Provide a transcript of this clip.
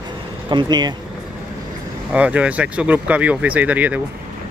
Company है, और जो है सेक्सो ग्रुप का भी ऑफिस है इधर, ये देखो।